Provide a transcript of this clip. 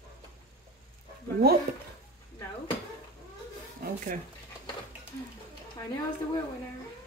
Whoop. No. Okay. Ronell is the real winner.